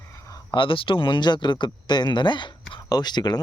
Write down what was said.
ಆದಷ್ಟು ಮುಂಜಾಗ್ರತೆಯಿಂದಲೇ ಔಷಧಿಗಳನ್ನು.